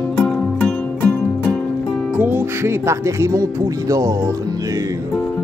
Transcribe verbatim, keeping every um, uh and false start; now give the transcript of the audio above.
Coaché par des Raymond Poulidor. Nul.